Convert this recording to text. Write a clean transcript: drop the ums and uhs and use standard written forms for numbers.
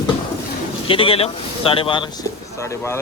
किती गेले? 1250, 12.5.